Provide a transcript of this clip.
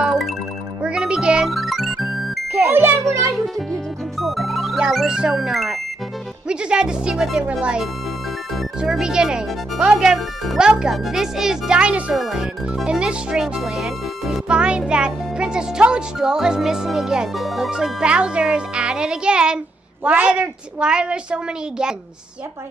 We're gonna begin. Okay. Oh yeah, we're not used to using controllers. Yeah, we're so not. We just had to see what they were like. So we're beginning. Welcome, welcome. This is Dinosaur Land. In this strange land, we find that Princess Toadstool is missing again. Looks like Bowser is at it again. Why are there so many agains? Yep, I